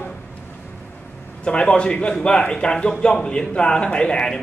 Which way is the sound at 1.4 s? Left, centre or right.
Left.